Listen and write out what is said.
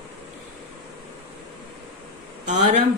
ஆறாம்.